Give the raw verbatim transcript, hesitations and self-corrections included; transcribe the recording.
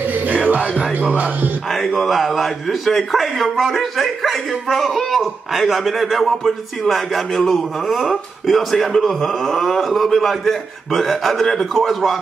Hey, Elijah, I ain't gonna lie. I ain't gonna lie, Elijah. This shit ain't cranking, bro. This shit ain't cranking, bro. Ooh. I ain't gonna, I mean, that, that one Pusha T line got me a little, huh? You know what I'm saying? Got me a little, huh? A little bit like that. But uh, other than that, the chorus rock.